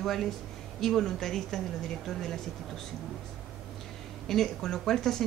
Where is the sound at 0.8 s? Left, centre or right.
Centre.